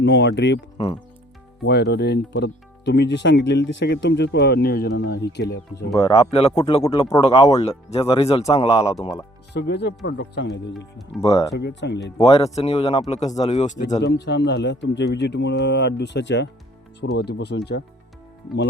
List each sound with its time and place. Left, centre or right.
0.0 s speech: left
1.6 s speech: left
5.9 s speech: left
9.5 s speech: left
12.1 s speech: centre
12.5 s speech: left
14.0 s speech: left